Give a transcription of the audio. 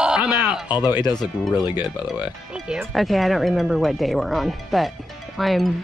I'm out. Although it does look really good, by the way. Thank you. Okay, I don't remember what day we're on, but I'm